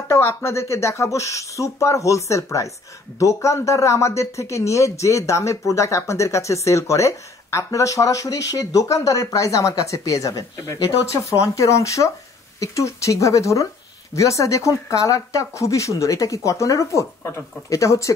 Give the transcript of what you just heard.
আপনাদেরকে দেখাবো super wholesale price. দোকানদাররা আমাদের থেকে নিয়ে যে দামে প্রোডাক্ট আপনাদের কাছে সেল করে, আপনারা সরাসরি সেই দোকানদারের প্রাইস আমার কাছে পেয়ে যাবেন। এটা হচ্ছে ফ্রন্টের অংশ, একটু ঠিকভাবে ধরুন ভিউয়ার্সরা, দেখুন কালারটা খুবই সুন্দর। এটা কি কটনের উপর? এটা হচ্ছে।